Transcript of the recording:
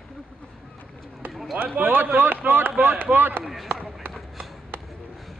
Pojď, pojď, pojď, pojď, pojď, pojď.